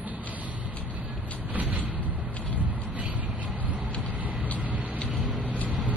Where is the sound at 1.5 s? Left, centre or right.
Right.